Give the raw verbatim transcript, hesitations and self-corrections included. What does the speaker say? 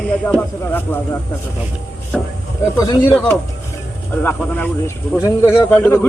যাবা সেটা রাখলা, রাখতে রাখতে। প্রসেনজিৎ রাখো। আরে রাখো না, রেস্ট। প্রসেনজিৎ রেখে পাল্টে।